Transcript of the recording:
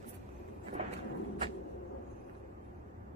(no speech)